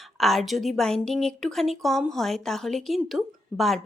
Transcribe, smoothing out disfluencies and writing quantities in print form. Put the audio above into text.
আর যদি বাইন্ডিং একটুখানি কম হয় তাহলে কিন্তু বারবার।